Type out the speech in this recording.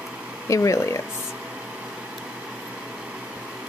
It really is.